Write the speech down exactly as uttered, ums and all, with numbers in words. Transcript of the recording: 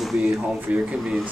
Will be home for your convenience.